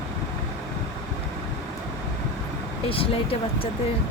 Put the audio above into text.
এই সেলাইটা বাচ্চাদের।